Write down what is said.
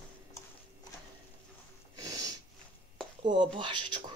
О, божечку.